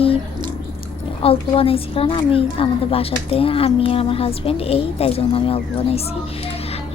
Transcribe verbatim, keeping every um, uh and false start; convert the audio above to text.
অল্প বানাইছি, কারণ আমি আমাদের বাসাতে আমি আর আমার হাজব্যান্ড এই, তাই জন্য আমি অল্প বানাইছি।